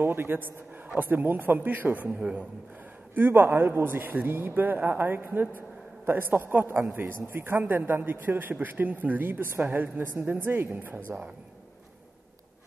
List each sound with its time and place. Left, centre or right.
0.0 s a man's voice: right
3.2 s a man's voice: right